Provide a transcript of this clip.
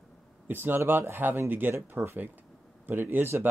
It's not about having to get it perfect, but it is about